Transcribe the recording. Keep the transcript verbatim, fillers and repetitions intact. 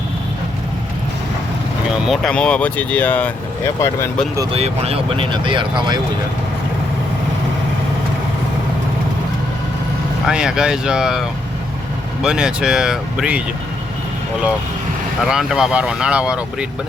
મોટા મવા પછી જે આ એપાર્ટમેન્ટ બનતું હતું એ પણ જો બનીને તૈયાર થવા આવ્યું છે. અહીંયા ગાઈઝ બને છે બ્રિજ, ઓલો રાંટવા વાળો, નાળા વાળો બ્રિજ બને.